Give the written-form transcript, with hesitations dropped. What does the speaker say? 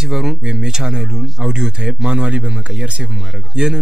Receiver ኡን ወይም የ channel ኡን audio type manually በመቀየር save ማድረግ ነው። ይህንን።